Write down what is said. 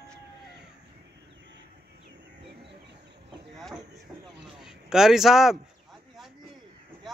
कारी साहब।